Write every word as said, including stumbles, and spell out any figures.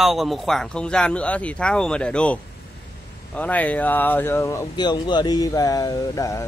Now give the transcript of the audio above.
Còn một khoảng không gian nữa thì tha hồ mà để đồ. Đó này ông kia ông vừa đi về để.